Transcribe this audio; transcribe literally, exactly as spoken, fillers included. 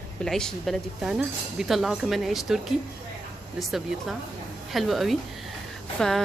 والعيش البلدي بتاعنا، بيطلعوا كمان عيش تركي لسه بيطلع حلو قوي. ف.